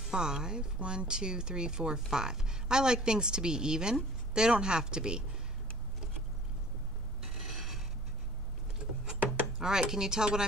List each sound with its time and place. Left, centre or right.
0.1 s speech: centre
7.2 s a sound: centre
9.6 s speech: centre